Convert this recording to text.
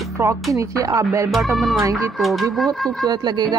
Frock के नीचे आप बेल बॉटम बनवाएंगी तो भी बहुत खूबसूरत लगेगा।